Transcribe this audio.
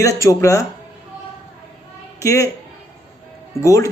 Neeraj Chopra के gold.